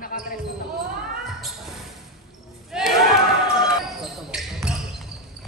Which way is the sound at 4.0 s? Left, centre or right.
Centre.